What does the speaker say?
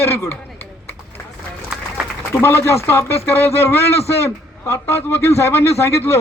Very good. तुम्हाला जास्त अभ्यास करायला जर वेळ नसेल तर आताच वकील साहेबांनी सांगितलं.